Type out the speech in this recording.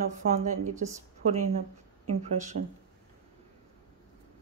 Of fondant, you just put in an impression.